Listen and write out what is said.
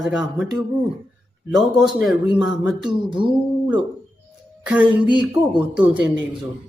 စကားမတူဘူး၊ logos နဲ့ rhema မတူဘူးလို့ခံယူပြီးကိုယ့်ကိုသွန်သင်နေပြီဆို။